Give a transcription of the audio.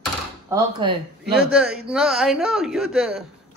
Okay. You the no, I know you the.